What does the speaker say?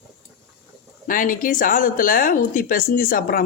நான் இன்றைக்கி சாதத்தில் ஊற்றி பிசைஞ்சு சாப்பிட்ற.